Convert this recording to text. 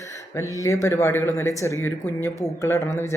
വലിയ പരിപാടികളൊന്നുമില്ല, ചെറിയൊരു കുഞ്ഞ് പൂക്കളിടണമെന്ന്.